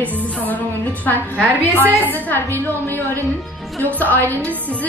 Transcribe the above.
İnsanlar olmayın lütfen. Terbiyesiz. Ailenize terbiyeli olmayı öğrenin. Yoksa aileniz sizi